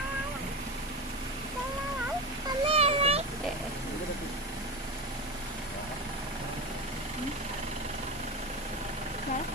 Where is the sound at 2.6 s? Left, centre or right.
Right.